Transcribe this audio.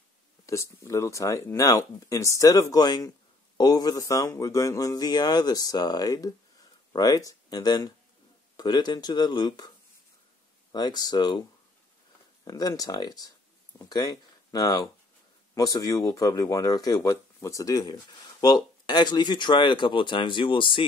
This little tie. Now, instead of going over the thumb, we're going on the other side, right? And then put it into the loop, like so, and then tie it. Okay? Now, most of you will probably wonder, okay, what's the deal here? Well, actually, if you try it a couple of times, you will see.